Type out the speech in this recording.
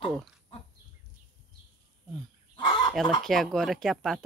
Ela quer agora que a pata